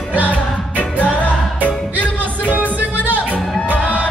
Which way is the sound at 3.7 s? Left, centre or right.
Left.